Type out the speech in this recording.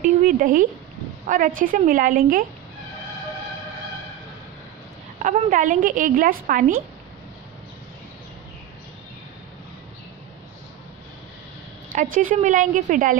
हुई दही और अच्छे से मिला लेंगे। अब हम डालेंगे 1 गिलास पानी। अच्छे से मिलाएंगे, फिर डालेंगे।